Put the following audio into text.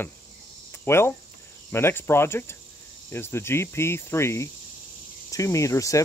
Well, my next project is the GP3 2 meter